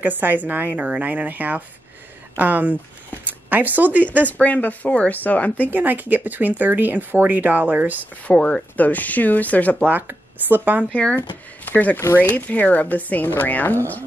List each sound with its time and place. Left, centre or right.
0.0 s speech: right
4.2 s speech: left
5.7 s speech: right
8.3 s speech: centre
9.8 s speech: right
10.9 s speech: centre